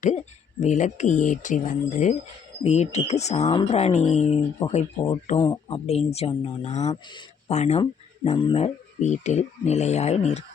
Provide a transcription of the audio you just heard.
விளக்கு ஏற்றி வந்து வீட்டுக்கு சாம்பிராணி புகை போட்டோம் அப்படின்னு சொன்னோன்னா பணம் நம்ம வீட்டில் நிலையாய் நிற்கும்.